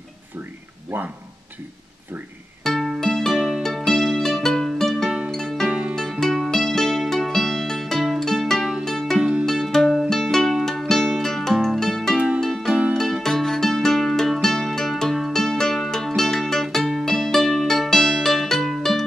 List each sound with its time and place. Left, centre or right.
3.0 s music: centre
3.3 s music: right
3.6 s music: centre
5.7 s music: right
6.1 s music: centre
8.5 s music: centre
8.8 s music: centre